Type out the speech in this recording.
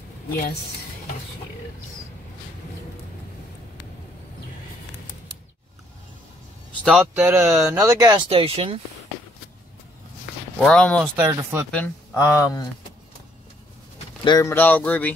Yes, yes she is. Stopped at another gas station. We're almost there to flipping. There my dog Ruby.